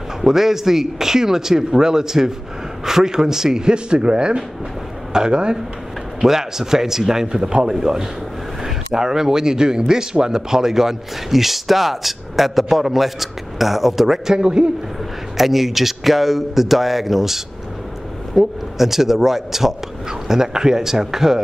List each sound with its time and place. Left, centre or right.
0.2 s a man's voice: centre; by 5.6 s right
6.2 s a man's voice: centre
14.2 s speech: right
15.3 s a man's voice: centre